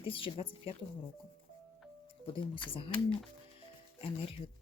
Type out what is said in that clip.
2025 року. Подивимося загальну енергію.